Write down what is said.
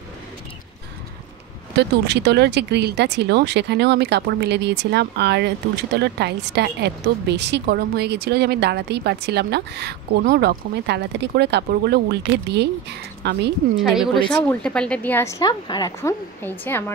তো তুলসীতলার যে গ্রিলটা ছিল সেখানেও আমি কাপড় মেলে দিয়েছিলাম। আর তুলসীতলার টাইলসটা এত বেশি গরম হয়ে গেছিলো যে আমি দাঁড়াতেই পারছিলাম না। কোনো রকমে তাড়াতাড়ি করে কাপড়গুলো উল্টে দিয়েই আমি নেমে পড়েছি। সব উল্টে পাল্টে দিয়ে আসলাম। আর এখন এই যে আমার।